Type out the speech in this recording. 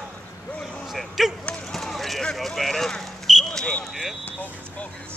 Set, go. There you go, better. Good, again. Focus, focus.